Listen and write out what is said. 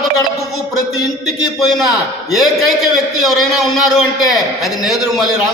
గడపకు ప్రతి ఇంటికి పోయిన ఏకైక వ్యక్తి ఎవరైనా ఉన్నారు అంటే అది నేదురుమల్లి.